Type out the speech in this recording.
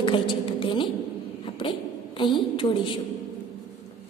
દેખાય છે, તો તેને આપણે અહીં જોડીશું.